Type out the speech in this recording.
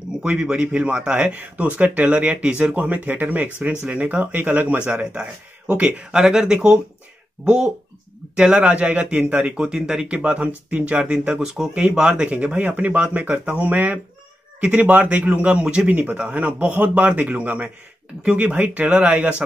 कोई भी बड़ी फिल्म आता है तो उसका ट्रेलर या टीजर को हमें थिएटर में एक्सपीरियंस लेने का एक अलग मजा रहता है। ओके, और अगर देखो वो ट्रेलर आ जाएगा 3 तारीख को, 3 तारीख के बाद हम 3-4 दिन तक उसको कई बार देखेंगे। भाई अपनी बात मैं करता हूं, मैं कितनी बार देख लूंगा मुझे भी नहीं पता है ना, बहुत बार देख लूंगा मैं, क्योंकि भाई ट्रेलर आएगा।